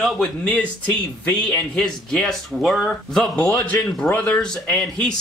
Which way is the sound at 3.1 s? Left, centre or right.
Centre.